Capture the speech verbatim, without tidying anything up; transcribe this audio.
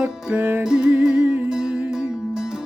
Benim.